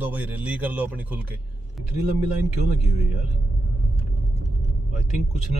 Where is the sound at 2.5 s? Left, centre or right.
Left.